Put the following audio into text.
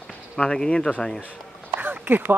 Más de 500 años. ¡Qué